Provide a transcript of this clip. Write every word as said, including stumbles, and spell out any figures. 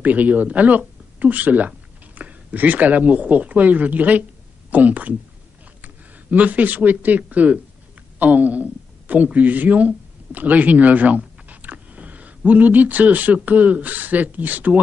Période. Alors, tout cela, jusqu'à l'amour courtois, je dirais, compris, me fait souhaiter que, en conclusion, Régine Lejean, vous nous dites ce que cette histoire